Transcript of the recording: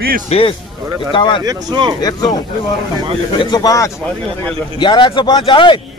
20, 51, 100, 100, 105, 11 105 आए।